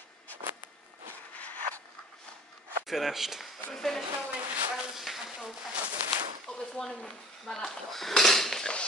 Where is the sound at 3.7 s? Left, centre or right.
Centre.